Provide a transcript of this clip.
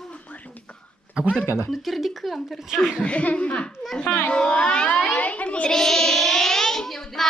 Acum te ridicăm, da. Nu te ridicăm, te ridicăm. Hai! 3,